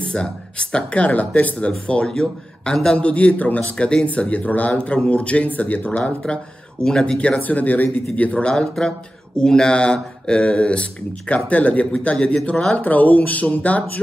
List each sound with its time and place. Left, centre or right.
0.0 s speech: centre
5.9 s speech: left
12.7 s speech: left